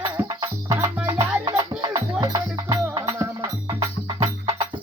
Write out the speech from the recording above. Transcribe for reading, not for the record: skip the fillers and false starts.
அம்மா யாரிடத்தில் போய் கொடுக்கும்? ஆமா ஆமா.